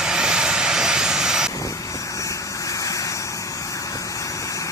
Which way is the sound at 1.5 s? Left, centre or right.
Left.